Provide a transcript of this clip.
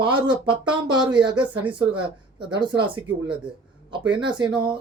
பார்வை 10ஆம் பார்வையாக சனீஸ்வர தனுசு ராசிக்கு உள்ளது. அப்போ என்ன செய்யணும்?